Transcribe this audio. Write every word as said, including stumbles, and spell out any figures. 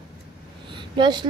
Just